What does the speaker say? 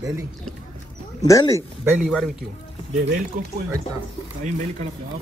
Belly. Deli. Belly Barbecue. De Belco, pues. Ahí está. Está bien bélica la plebada.